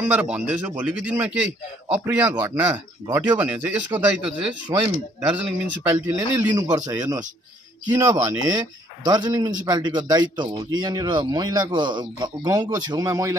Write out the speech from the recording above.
बारम्बार भन्दैछु, भोलिको दिनमा केही अप्रिय घटना घट्यो भने चाहिँ यसको दायित्व चाहिँ स्वयं दार्जिलिङ म्युनिसिपालिटीले नै लिनुपर्छ। हेर्नुहोस्, किनभने दार्जिलिङ म्युनिसिपालिटीको दायित्व हो कि यहाँनिर मैलाको गाउँको छेउमा मैला।